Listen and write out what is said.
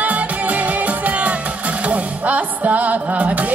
Он остановился.